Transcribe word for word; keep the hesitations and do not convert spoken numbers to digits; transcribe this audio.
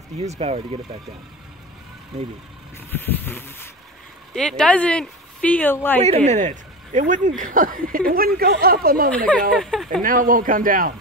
To use power to get it back down. Maybe. It Maybe. doesn't feel like it. Wait a minute! It wouldn't come, it wouldn't go up a moment ago, and now it won't come down.